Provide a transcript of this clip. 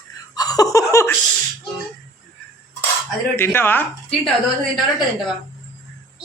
అది రొట్టె. తింటావా? తింటావా? దోశ తింటావా, రొట్టె తింటావా?